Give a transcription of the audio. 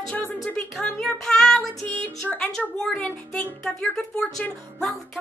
Chosen to become your palette teacher and your warden. Think of your good fortune. Welcome.